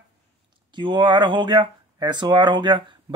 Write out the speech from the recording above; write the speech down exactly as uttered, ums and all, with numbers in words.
Q O R हो गया, S O R हो गया।